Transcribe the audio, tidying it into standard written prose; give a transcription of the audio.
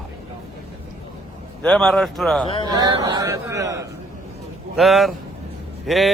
जय महाराष्ट्र. तर हे.